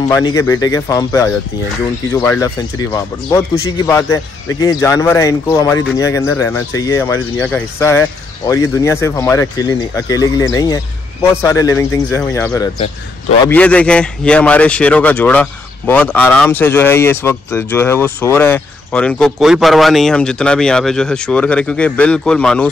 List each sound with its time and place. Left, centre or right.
0.1 s speech: centre